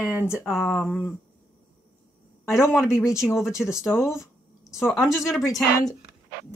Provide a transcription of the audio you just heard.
And I don't want to be reaching over to the stove. So I'm just going to pretend.